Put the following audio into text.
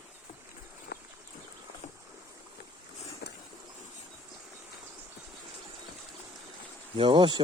Yavaş.